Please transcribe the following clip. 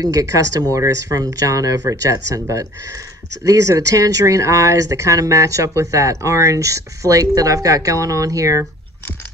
Can get custom orders from John over at Jetson, but these are the tangerine eyes that kind of match up with that orange flake that I've got going on here.